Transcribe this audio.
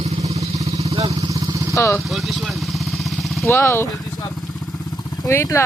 Love, Oh. hold this one. Wow. Hold this up. Wait lang.